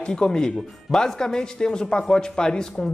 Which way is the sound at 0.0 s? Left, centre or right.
Centre.